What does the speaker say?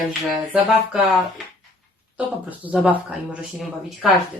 Że zabawka to po prostu zabawka i może się nią bawić każdy.